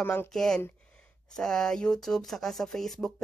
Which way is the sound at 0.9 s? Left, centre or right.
Centre.